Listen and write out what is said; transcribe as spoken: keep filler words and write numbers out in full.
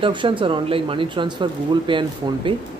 Options are online money transfer, Google Pay and PhonePe.